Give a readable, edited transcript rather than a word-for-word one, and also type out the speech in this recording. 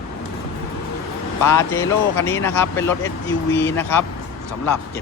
ปาเจโร่คันนี้นะครับ เป็นรถ SUV นะครับสำหรับ